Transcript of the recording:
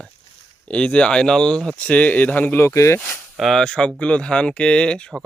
এই যে আয়নাল হচ্ছে এই ধানগুলোকে সবগুলো ধানকে সকাল।